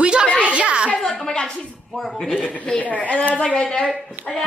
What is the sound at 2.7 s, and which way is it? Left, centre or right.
Speech, left.